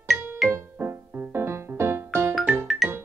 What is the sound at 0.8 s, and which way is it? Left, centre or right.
Music, right.